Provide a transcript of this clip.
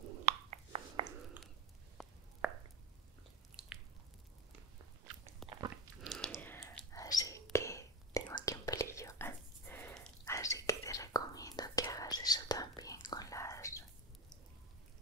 Así que tengo aquí un pelillo. Así que te recomiendo que hagas eso también con las.